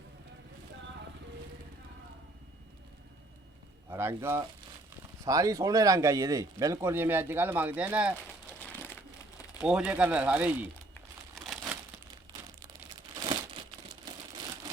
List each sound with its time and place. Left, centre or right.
3.8 s speech: centre
9.6 s speech: centre
12.9 s crumpling: centre